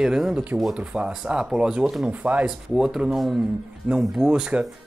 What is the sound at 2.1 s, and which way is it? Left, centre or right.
Speech, centre.